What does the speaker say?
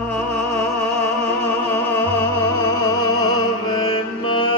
Ave.